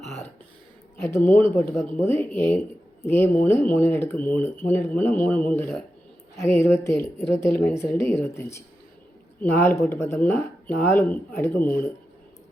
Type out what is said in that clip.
6. அடுத்து 3 போட்டு பார்க்கும்போது ஏ 3, 3 அடுக்கு 3, 3 அடுக்கு 3, 3 3 தடவை. ஆக 27. 27 மைனஸ் 2 25. 4 போட்டு பார்த்தோம்னா 4 அடுக்கு 3.